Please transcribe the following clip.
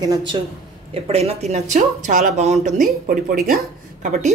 తినచ్చు, ఎప్పుడైనా తినచ్చు, చాలా బాగుంటుంది పొడి పొడిగా. కాబట్టి.